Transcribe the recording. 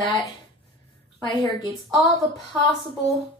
That my hair gets all the possible